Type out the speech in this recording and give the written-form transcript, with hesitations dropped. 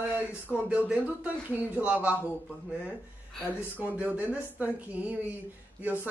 Escondeu dentro do tanquinho de lavar roupa, né? Ela escondeu dentro desse tanquinho e eu só